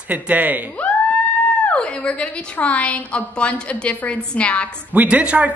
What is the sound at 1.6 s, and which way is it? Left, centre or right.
A woman's voice, centre.